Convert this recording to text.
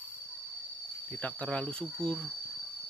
Tidak terlalu subur.